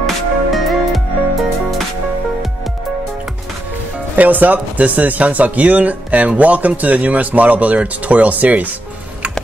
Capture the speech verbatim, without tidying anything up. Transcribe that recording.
Hey, what's up? This is Hyunsuk Yoon, and welcome to the Numerous Model Builder tutorial series.